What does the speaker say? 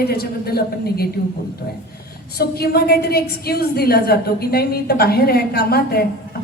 ज्याच्याबद्दल आपण निगेटिव्ह बोलतोय. सो किंवा काहीतरी एक्सक्यूज दिला जातो की नाही, मी तर बाहेर आहे, कामात आहे.